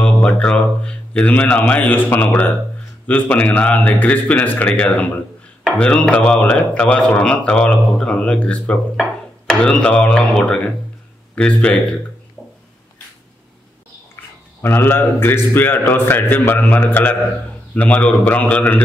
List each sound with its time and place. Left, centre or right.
0.0 s a man's voice: centre
14.1 s a man's voice: left